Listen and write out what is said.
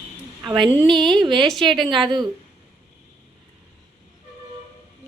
అవన్నీ వేస్ట్ చేయడం కాదు.